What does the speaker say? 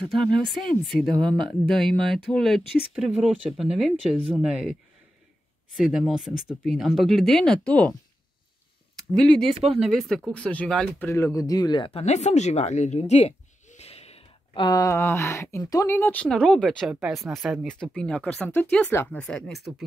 Tamle v senci, da jima je tole čisto prevroče, pa ne vem, če je zunaj 7, 8 stopinj, ampak glede na to, vi ljudje sploh ne veste, koliko so živali prilagodljive, pa ne samo živali, ljudje. In to ni nič narobe, če je pes na sedmih stopinjah, ker sem tudi jaz lahko na sedmih stopinjah.